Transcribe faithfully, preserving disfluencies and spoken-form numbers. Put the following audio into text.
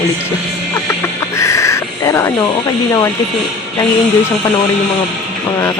Ulit siya. Pero ano, okay din naman kasi nag-enjoy siyang panoorin yung mga mga.